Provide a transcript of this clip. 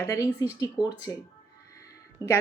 Gathering সৃষ্টি করছে।